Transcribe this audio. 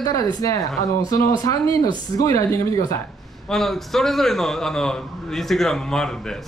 からですね、その3人のすごいライディング見てください。それぞれのインスタグラムもあるんで。